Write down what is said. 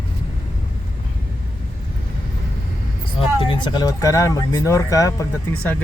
Oh, tingin sa kaliwa't kanan, magminor ka pagdating sa